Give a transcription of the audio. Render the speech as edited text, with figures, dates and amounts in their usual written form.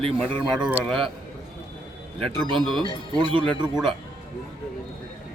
Murder ಮಾಡೋರ letter ಬಂದದಂತ ತೋರಿಸಿದ್ರು letter ಕೂಡ.